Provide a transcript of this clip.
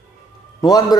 Nuwan.